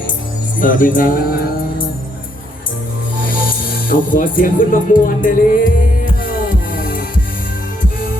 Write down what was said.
สวัสดีครับ เอาขอเสียงคนมามวนได้เลย.